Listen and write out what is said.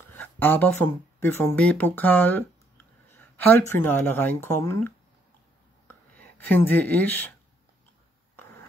Aber vom BVB-Pokal Halbfinale reinkommen, finde ich.